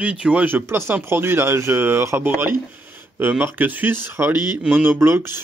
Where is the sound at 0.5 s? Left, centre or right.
Right.